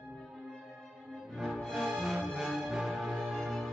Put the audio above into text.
(no speech)